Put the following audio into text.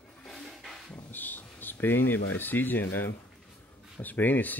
စပိန်နေပါစီးခြင်းလဲစပိန်နေ။